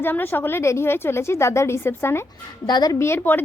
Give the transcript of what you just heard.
আজ আমরা সকলে রেডি হয়ে চলেছি দাদার রিসেপশানে। দাদার বিয়ের পরে।